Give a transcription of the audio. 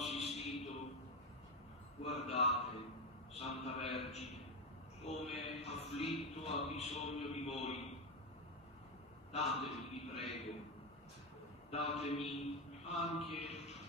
Assistito. Guardate, Santa Vergine, come afflitto ha bisogno di voi. Datemi, vi prego, datemi anche